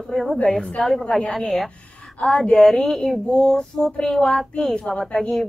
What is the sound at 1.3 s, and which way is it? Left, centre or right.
Speech, centre.